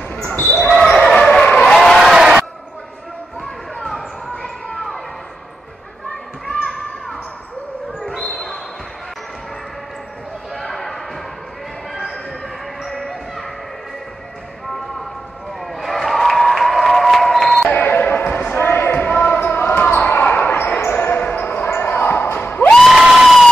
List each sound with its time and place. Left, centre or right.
0.1 s basketball bounce: left
0.6 s basketball bounce: centre
1.8 s a sound: centre
3.8 s basketball bounce: centre
6.5 s basketball bounce: centre
10.5 s basketball bounce: centre
11.9 s a sound: centre
15.6 s applause: centre
17.8 s basketball bounce: left
19.0 s basketball bounce: left
19.3 s basketball bounce: left
20.5 s basketball bounce: left
22.8 s crowd: centre